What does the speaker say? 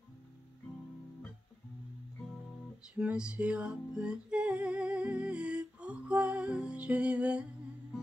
Je me suis rappelé pourquoi je vivais.